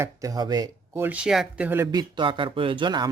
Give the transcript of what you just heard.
আঁকতে হবে। কলসি আঁকতে হলে বৃত্ত আঁকার প্রয়োজন।